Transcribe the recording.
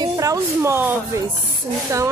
Para os móveis. Então